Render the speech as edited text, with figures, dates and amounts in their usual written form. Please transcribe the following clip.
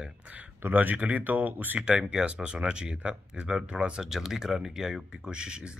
तो लॉजिकली तो उसी टाइम के आसपास होना चाहिए था। इस बार थोड़ा सा जल्दी कराने की आयोग की कोशिश।